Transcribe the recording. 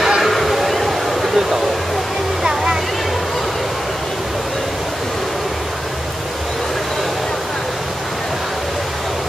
这是倒了。这是倒下去。